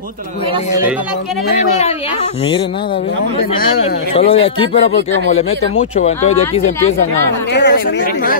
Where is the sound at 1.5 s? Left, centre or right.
Centre.